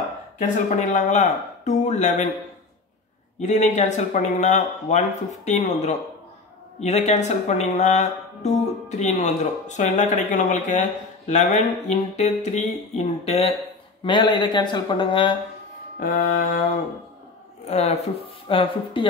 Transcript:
Cancel பண்ணிடலாங்களா? 2 11. இதையும் cancel பண்ணிங்கன்னா 115 வந்துடும். இதை கேன்சல் பண்ணிங்கன்னா 2 3ன்னு வந்துடும். ஸோ என்ன கிடைக்கும் நம்மளுக்கு? 11 இன்ட்டு 3 இன்ட்டு மேலே இதை கேன்சல் பண்ணுங்கள், 50.